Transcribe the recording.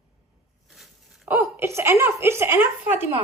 Oh, it's enough. It's enough, Fatima.